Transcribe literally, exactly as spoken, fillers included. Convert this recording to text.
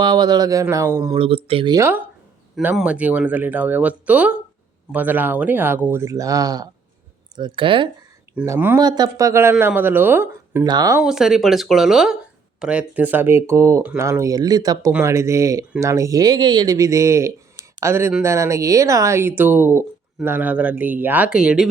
ಭಾವದೊಳಗೆ ನಾವು ಮುಳುಗುತ್ತೇವೆಯೋ ನಮ್ಮ ಜೀವನದಲ್ಲಿ ನಾವು ಯಾವತ್ತೂ ಬದಲಾವಣೆ ಆಗುವುದಿಲ್ಲ. ಅದಕ್ಕೆ ನಮ್ಮ ತಪ್ಪುಗಳನ್ನು ಮೊದಲು ನಾವು ಸರಿಪಡಿಸಿಕೊಳ್ಳಲು ಪ್ರಯತ್ನಿಸಬೇಕು. ನಾನು ಎಲ್ಲಿ ತಪ್ಪು ಮಾಡಿದೆ, ನಾನು ಹೇಗೆ ಎಡವಿದೆ, ಅದರಿಂದ ನನಗೇನಾಯಿತು, ನಾನು ಅದರಲ್ಲಿ ಯಾಕೆ ಎಡವಿ.